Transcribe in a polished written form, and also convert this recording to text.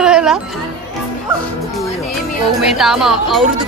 ඔව් මේ තාම අවුරුදු.